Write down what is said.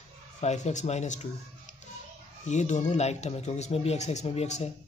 5x minus 2, ये दोनों like term है क्योंकि इसमें भी एक्स है, इसमें भी एक्स है।